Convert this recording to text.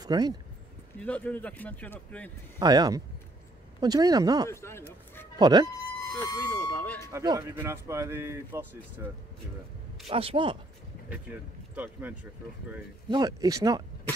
Green. You're not doing a documentary on Hough Green? I am. What do you mean I'm not? First I know. Pardon? First we know about it. Have you been asked by the bosses to do it? Ask what? If your documentary for Hough Green. No, it's not.